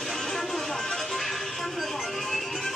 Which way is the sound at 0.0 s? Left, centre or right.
Centre.